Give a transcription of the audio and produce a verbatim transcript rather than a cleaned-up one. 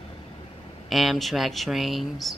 Amtrak trains.